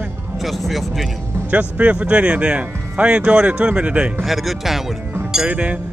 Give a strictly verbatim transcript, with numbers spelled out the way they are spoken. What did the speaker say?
Chesterfield, Virginia. Chesterfield, Virginia, then. How you enjoyed the tournament today? I had a good time with it. Okay, then.